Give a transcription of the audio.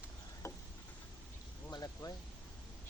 Ang malatway.